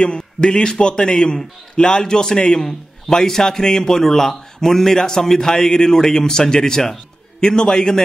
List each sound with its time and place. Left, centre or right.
0.0 s a man's voice: left; by 7.0 s centre
7.3 s a man's voice: left